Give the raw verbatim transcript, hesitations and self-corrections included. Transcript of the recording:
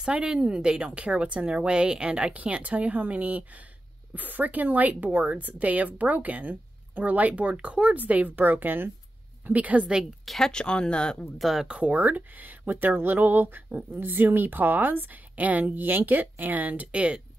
Excited and they don't care what's in their way. And I can't tell you how many freaking light boards they have broken, or light board cords they've broken, because they catch on the, the cord with their little zoomy paws and yank it, and it